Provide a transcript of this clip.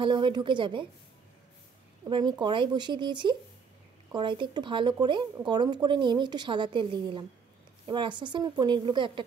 ভালোভাবে ঢুকে যাবে। এবার আমি কড়াই বসিয়ে দিয়েছি। কড়াইতে একটু ভালো করে গরম করে নিয়ে আমি একটু সাদা তেল দিয়ে দিলাম। এবার আস্তে আস্তে আমি পনিরগুলোকে একটা।